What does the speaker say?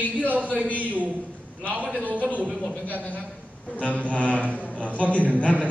สิ่งที่เราเคยมีอยู่ เราก็จะโดนเขาดูดไปหมดเหมือนกันนะครับ นำพาข้อคิดเห็นท่าน.